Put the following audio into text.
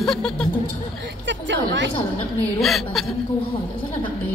무겁잖아. Không phải là câu trả lời nặng nề đâu, bản thân câu hỏi đã rất là nặng nề.